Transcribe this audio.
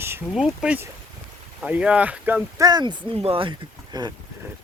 Лупить, а я контент знімаю.